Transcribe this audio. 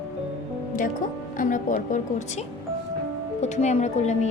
দেখো আমরা পরপর করছি। প্রথমে আমরা করলাম।